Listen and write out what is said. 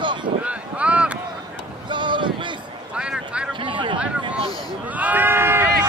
Tighter, tighter ball, tighter ball.